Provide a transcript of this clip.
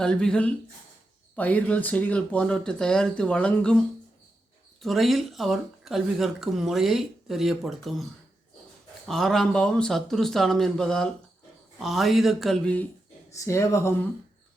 கல்விகள், பயிர்கள், செடிகள் போன்றவற்றை தயாரித்து வழங்கும் துறையில் அவர் கல்வி கற்கும் முறையை தெரியப்படுத்தும். ஆறாம் பாவம் சத்துருஸ்தானம் என்பதால் ஆயுத கல்வி, சேவகம்,